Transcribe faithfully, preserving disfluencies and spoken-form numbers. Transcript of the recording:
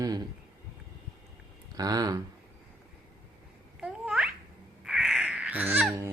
ఆ.